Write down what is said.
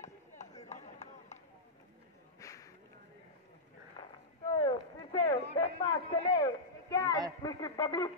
तो फिर से एक बार चले क्या मिस्टर बबलू।